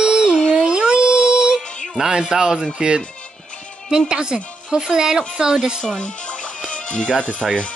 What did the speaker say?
9,000, kid. 9,000. Hopefully I don't fail this one. You got this, Tiger.